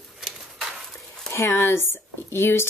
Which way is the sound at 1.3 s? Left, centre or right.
Left.